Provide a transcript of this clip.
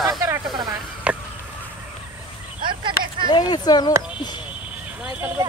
करा कपड़वा। और का देखा। ले सोनू।